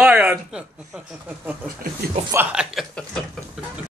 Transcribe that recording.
Fired. You're fired.